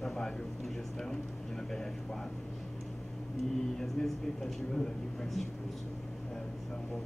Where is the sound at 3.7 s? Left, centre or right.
Centre.